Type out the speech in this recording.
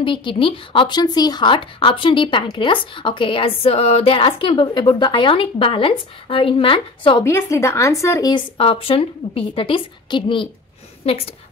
B kidney, option C heart, option D pancreas. Okay, as they are asking about the ionic balance in man, so obviously the answer is option B, that is kidney. Next.